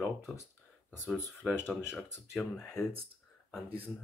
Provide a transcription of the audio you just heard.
Geglaubt hast, das willst du vielleicht dann nicht akzeptieren und hältst an diesen.